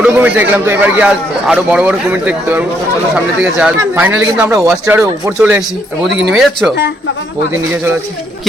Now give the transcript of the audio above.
ছোট কুমির দেখলাম, তো এবার গিয়ে আরো বড় বড় কুমির দেখতে পারবো। তো চলো সামনের দিকে যাই। ফাইনালি কিন্তু আমরা ওয়াচ টাওয়ারের উপর চলে এসেছি। আর বৌদি কি নেমে যাচ্ছ? বৌদি নিচে চলে যাচ্ছে। কি?